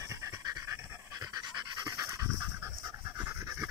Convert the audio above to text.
(no speech)